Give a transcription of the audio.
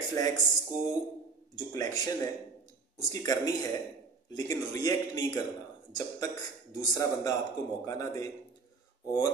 Flags को जो collection है उसकी करनी है, लेकिन रिएक्ट नहीं करना जब तक दूसरा बंदा आपको मौका ना दे। और।